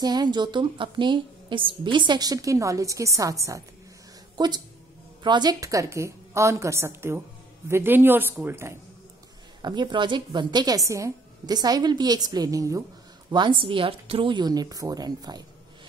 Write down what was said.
हैं जो तुम अपने इस बी सेक्शन की नॉलेज के साथ साथ कुछ प्रोजेक्ट करके अर्न कर सकते हो with in your school time. अब ये प्रोजेक्ट बनते कैसे हैं, this I will be explaining you once we are through unit 4 and 5.